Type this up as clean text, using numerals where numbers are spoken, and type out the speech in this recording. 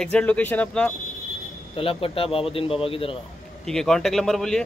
Exact location अपना? तालाब कट्टा बाबादीन बाबा की दरगाह। ठीक है, कॉन्टैक्ट नंबर बोलिए।